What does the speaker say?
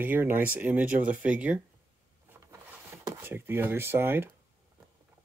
Here, nice image of the figure. Check the other side.